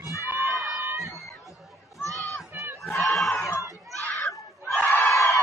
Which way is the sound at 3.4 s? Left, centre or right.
Left.